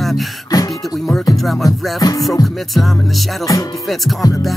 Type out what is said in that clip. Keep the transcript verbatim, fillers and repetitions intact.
We beat that we murk and drama unravel, fro commence lime in the shadows, no defense, calm the battle.